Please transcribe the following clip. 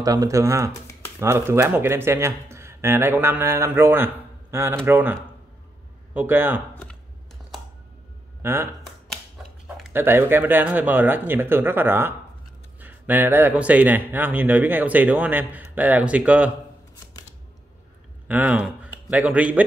Toàn bình thường ha. Nó được từng giá một cho anh em xem nha. Nè, đây con 5 rô nè, 5 rô nè. Ok không? Đó. Đây tại camera nó hơi mờ rồi đó, chứ nhìn mắt thường rất là rõ. Này, đây là con xì này, nhìn rồi biết ngay con xì đúng không anh em? Đây là con xì cơ. Đây con Ribit.